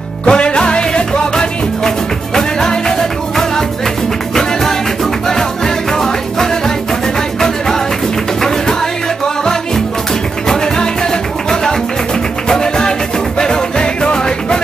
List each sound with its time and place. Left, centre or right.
0.2 s music: left
5.9 s music: centre
12.4 s music: centre